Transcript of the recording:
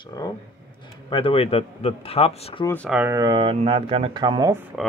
So, by the way, the top screws are not gonna come off.